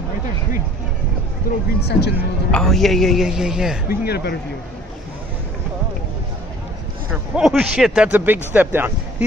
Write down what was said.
Right there, green. Little green statue in the middle of the river. Oh, yeah. We can get a better view. Oh shit, that's a big step down.